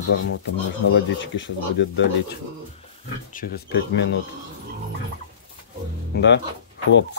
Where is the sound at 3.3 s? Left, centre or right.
Left.